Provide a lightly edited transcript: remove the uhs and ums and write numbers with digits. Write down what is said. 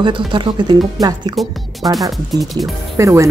Estos tarros que tengo plástico para vidrio. Pero bueno,